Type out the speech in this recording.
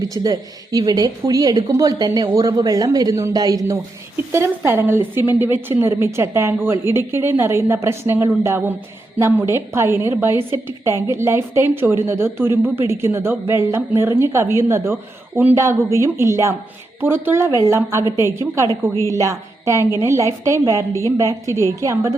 ലഭിച്ചത്. ഇവിടെ കുഴിയെടുക്കുമ്പോൾ തന്നെ ഉറവ് വെള്ളം വരുന്നുണ്ടായിരുന്നു. ഇത്തരം സ്ഥലങ്ങളിൽ സിമന്റ് വെച്ച് നിർമ്മിച്ച ടാങ്കുകൾ ഇടയ്ക്കിടെ നിറയുന്ന പ്രശ്നങ്ങളുണ്ടാവും. നമ്മുടെ Pioneer bioseptic tank life time ചോരുന്നതോ തുരുമ്പ് പിടിക്കുന്നതോ വെള്ളം നിറഞ്ഞു കവിയുന്നതോ ഉണ്ടാകുകയും ഇല്ല. പുറത്തുള്ള വെള്ളം അകത്തേക്കും കടക്കുകയില്ല. ടാങ്കിന് ലൈഫ് ടൈം വാറണ്ടിയും ബാക്ടീരിയയ്ക്ക് 50.